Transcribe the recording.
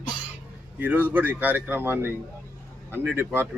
ఈరోజు కూడా ఈ కార్యక్రమాన్ని అన్ని డిపార్ట్మెంట్.